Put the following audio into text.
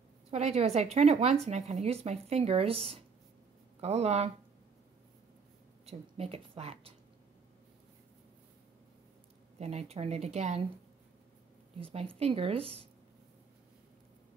So what I do is I turn it once and I kind of use my fingers, go along to make it flat. Then I turn it again, use my fingers.